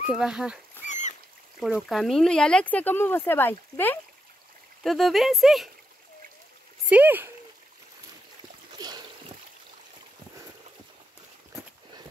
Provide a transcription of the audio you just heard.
Que baja por o caminho. E Alexia, como você vai? Bem? Tudo bem? Sim? Sim?